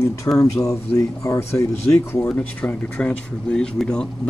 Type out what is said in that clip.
In terms of the r theta z coordinates, trying to transfer these, we don't